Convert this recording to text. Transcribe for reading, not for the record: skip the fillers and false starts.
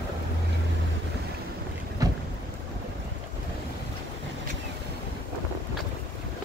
(no speech)